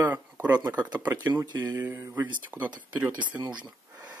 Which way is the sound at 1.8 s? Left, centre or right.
Right.